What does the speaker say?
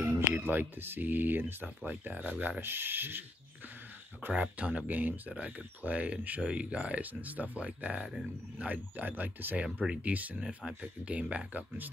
Games you'd like to see and stuff like that. I've got a crap ton of games that I could play and show you guys and stuff like that. And I'd like to say I'm pretty decent if I pick a game back up and stuff.